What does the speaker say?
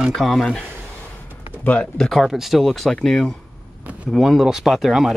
Uncommon, but the carpet still looks like new. One little spot there, I might